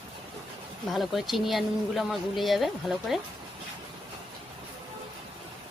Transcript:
ভালো করে চিনি আর নুনগুলো আমার গুলে যাবে ভালো করে।